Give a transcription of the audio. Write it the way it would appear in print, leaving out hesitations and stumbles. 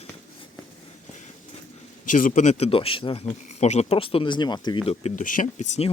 Чи зупинити дощ. Так? Ну, можна просто не знімати відео під дощем, під снігом.